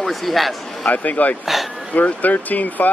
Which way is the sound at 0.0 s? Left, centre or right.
Centre.